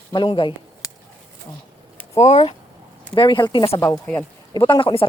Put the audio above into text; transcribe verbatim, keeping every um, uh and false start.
Malunggay. Oh. For very healthy na sabaw. Ayan. Ibutang nako ni sa.